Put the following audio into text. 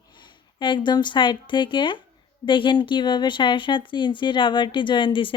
একদম সাইড থেকে দেখেন কিভাবে 7.5 ইঞ্চি রাবারটি জয়েন দিছে।